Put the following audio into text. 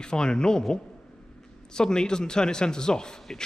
Fine and normal. Suddenly it doesn't turn its sensors off. It